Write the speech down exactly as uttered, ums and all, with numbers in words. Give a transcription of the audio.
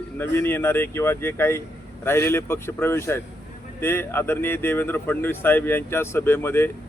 नवीन येणारे किंवा जे काही राहिलेले पक्षप्रवेश आहेत, ते आदरणीय देवेंद्र फडणवीस साहेब यांच्या सभेमध्ये.